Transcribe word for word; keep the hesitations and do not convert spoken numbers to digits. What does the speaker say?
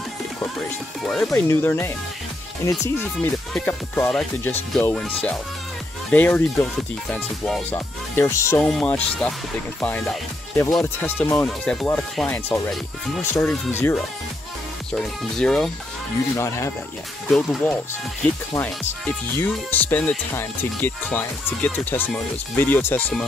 Big corporations before. Everybody knew their name. And it's easy for me to pick up the product and just go and sell. They already built the defensive walls up. There's so much stuff that they can find out. They have a lot of testimonials. They have a lot of clients already. If you are starting from zero, starting from zero, you do not have that yet. Build the walls, get clients. If you spend the time to get clients, to get their testimonials, video testimonials,